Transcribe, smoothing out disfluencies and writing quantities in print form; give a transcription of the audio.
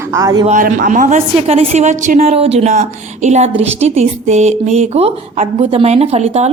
ఆదివారం అమావాస్య కలిసి వచ్చిన రోజున ఇలా దృష్టి తీస్తే మీకు అద్భుతమైన ఫలితాలు.